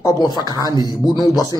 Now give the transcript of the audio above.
Ọ bụ ọfa ka ha na-egbu n'ụbọchị.